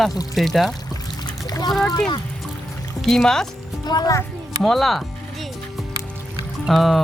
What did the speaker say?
মাছ হচ্ছে এটা? কি মাছ? মলা। মলা। জি। ও।